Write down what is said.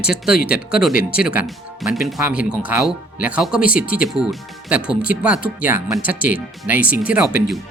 เชสเตอร์ยูไนเต็ดก็โดดเด่นเช่นเดียวกัน มันเป็นความเห็นของเขา และเขาก็มีสิทธิ์ที่จะพูด แต่ผมคิดว่าทุกอย่างมันชัดเจนในสิ่งที่เราเป็นอยู่